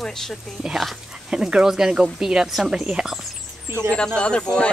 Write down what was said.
It should be. Yeah, and the girl's going to go beat up somebody else. Go beat up the other boy.